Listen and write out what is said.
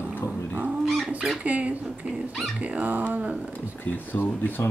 On top already. Oh, it's okay, it's okay, it's okay. Oh, no, no, it's Okay, so this one.